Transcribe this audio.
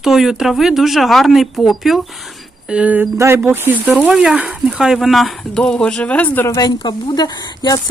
Тою трави дуже гарний попіл. Дай Бог їй здоров'я, нехай вона довго живе, здоровенька буде. Я це